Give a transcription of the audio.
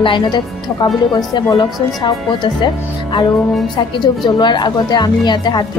লাইনতে থকা বুলি কৈছে। বলকচোন চাওক ক'ত আছে। আৰু চাকি ধূপ জ্বলোৱাৰ আগতে আমি ইয়াতে হাত।